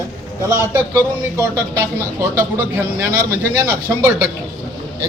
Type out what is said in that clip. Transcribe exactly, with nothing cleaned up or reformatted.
त्याला अटक करून मी कोर्टात टाकणार, कोर्टापुढं घेऊन नेणार म्हणजे नेणार शंभर टक्के.